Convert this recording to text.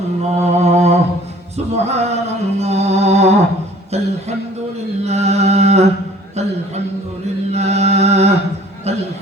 সুবহানাল্লাহ, আলহামদুলিল্লাহ, আলহামদুলিল্লাহ।